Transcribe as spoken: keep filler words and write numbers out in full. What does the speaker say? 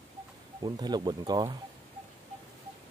Muốn thấy lục bình có.